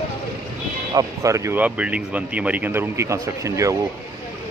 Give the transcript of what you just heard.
अब खैर जो अब बिल्डिंग्स बनती है मरी के अंदर, उनकी कंस्ट्रक्शन जो है वो।